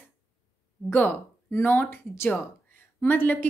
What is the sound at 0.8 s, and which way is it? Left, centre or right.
A woman's voice, left.